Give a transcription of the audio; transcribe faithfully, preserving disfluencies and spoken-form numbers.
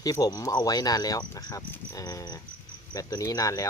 ที่ผมเอาไว้นานแล้วนะครับ แบตตัวนี้นานแล้ว